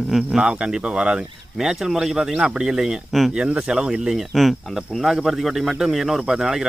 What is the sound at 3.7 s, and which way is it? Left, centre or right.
Speech, centre.